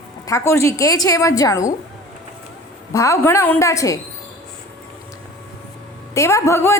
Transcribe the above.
ઠાકોરજી કહે છે એમ જ જાણવું. ભાવ ઘણા ઊંડા છે. તેવા ભગવત.